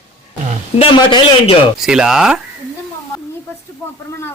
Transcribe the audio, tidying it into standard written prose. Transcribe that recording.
இந்தாம்மா, கையில வாங்கிக்கோ. ஷீலா. என்ன மாமா, நீ ஃபர்ஸ்ட் போ, அப்புறமா நான்.